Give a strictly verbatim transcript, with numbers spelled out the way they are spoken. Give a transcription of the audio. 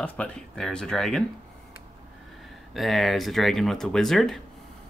But there's a dragon. There's a dragon with the wizard.